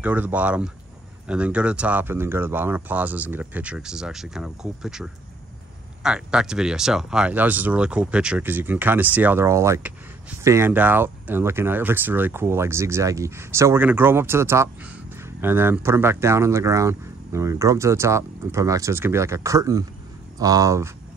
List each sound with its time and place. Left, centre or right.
0.0 s speech: centre